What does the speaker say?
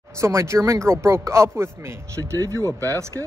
So my German girl broke up with me. She gave you a basket?